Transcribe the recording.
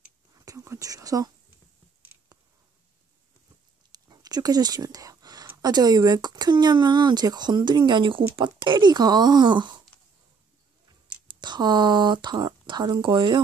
이렇게 한번 줄여서 쭉 해주시면 돼요. 아, 제가 이거 왜 끊겼냐면은 제가 건드린 게 아니고 배터리가 다른 거예요.